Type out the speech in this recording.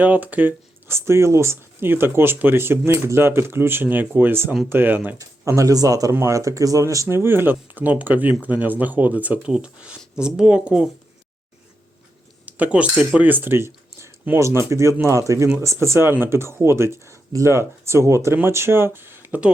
Зарядки, стилус і також перехідник для підключення якоїсь антени. Аналізатор має такий зовнішній вигляд. Кнопка вімкнення знаходиться тут збоку. Також цей пристрій можна під'єднати, він спеціально підходить для цього тримача. Для того,